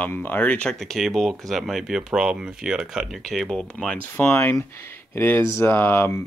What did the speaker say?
I already checked the cable because that might be a problem if you got a cut in your cable, but mine's fine. It is.